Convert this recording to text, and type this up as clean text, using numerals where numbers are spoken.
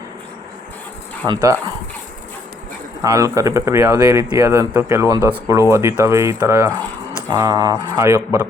ಅಂತ. ಹಾಲು ಕರಿಬೇಕಾದ್ರೆ ಯಾವುದೇ ರೀತಿಯಾದಂಥ ಕೆಲವೊಂದು ಹಸುಗಳು ಒದಿತವೆ, ಈ ಥರ ಹಾಯೋಕೆ ಬರ್ತವೆ.